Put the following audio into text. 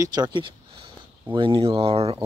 Chucky, when you are